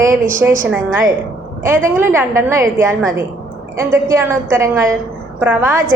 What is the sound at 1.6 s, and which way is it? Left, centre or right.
A woman's voice, centre.